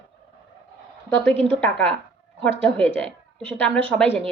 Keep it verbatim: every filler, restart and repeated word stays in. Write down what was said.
ততই কিন্তু টাকা খরচা হয়ে যায়। তো সেটা আমরা সবাই জানি।